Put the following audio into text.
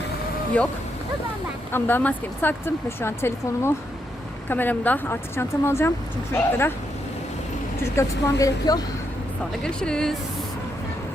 Yok. Ama ben maskemi taktım ve şu an telefonumu, kameramı da artık çantamı alacağım. Çünkü çocukları tutmam gerekiyor. Sonra görüşürüz.